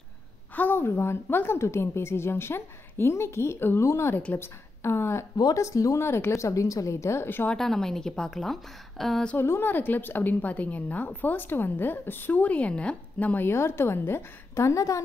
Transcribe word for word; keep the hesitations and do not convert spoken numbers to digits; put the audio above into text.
Hello everyone, welcome to T N P S C Junction. இன்னைக்கு lunar eclipse, what is lunar eclipse அப்படின்னு சொல்லிட்டு ஷார்ட்டாக நம்ம இன்றைக்கி பார்க்கலாம். ஸோ லூனார் எக்லிப்ஸ் அப்படின்னு பார்த்தீங்கன்னா, ஃபர்ஸ்ட் வந்து சூரியனை நம்ம ஏர்த்து வந்து தன்னைத்தானே.